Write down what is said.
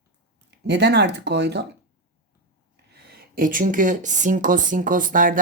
Neden artı koydum? Çünkü sin kos sin koslarda.